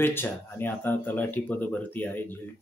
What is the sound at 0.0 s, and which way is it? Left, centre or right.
Speech, left.